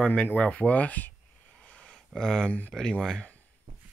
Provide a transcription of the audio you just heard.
Own mental health worse. But anyway.